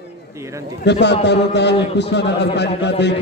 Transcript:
नेपाल तरुण दल पुष्प नगरपालिका।